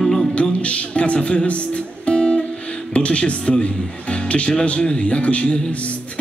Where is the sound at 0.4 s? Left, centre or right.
Left.